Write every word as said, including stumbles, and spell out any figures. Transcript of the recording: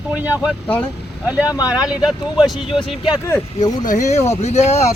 તોડી નાખો. તાણે. અલ્યા, મારા લીધે તું બસી ગયો છે એમ ક્યાંક. એવું નહીં, હોભળી લે.